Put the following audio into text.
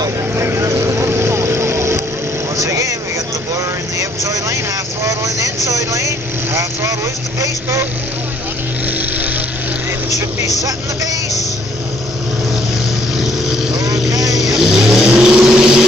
Once again, we got the blur in the outside lane, half throttle in the inside lane. Half throttle is the pace boat. And it should be setting the pace. Okay, yep.